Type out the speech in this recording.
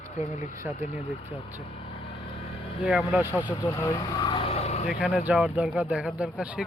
ফ্যামিলির সাথে নিয়ে দেখতে যাচ্ছে। যে আমরা সচেতন হই, যেখানে যাওয়ার দরকার, দেখার দরকার।